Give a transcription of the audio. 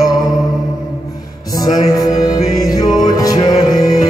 Safe be your journey.